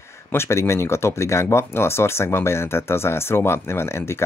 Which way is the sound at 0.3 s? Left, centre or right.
Left.